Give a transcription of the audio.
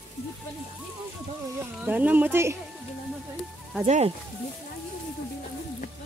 धन्न म चाहिँ हजुर।